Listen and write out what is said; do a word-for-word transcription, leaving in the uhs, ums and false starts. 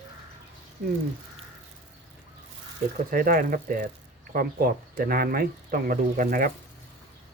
อืม เป็ดก็ใช้ได้นะครับ แต่ความกรอบจะนานไหมต้องมาดูกันนะครับ